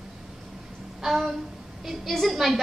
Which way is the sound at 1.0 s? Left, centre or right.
Centre.